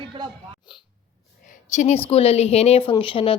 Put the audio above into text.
ಚಿನ್ನಿ ಸ್ಕೂಲಲ್ಲಿ ಏನೇ ಫಂಕ್ಷನ್.